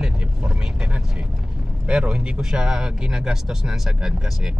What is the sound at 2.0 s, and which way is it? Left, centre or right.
A man's voice, right.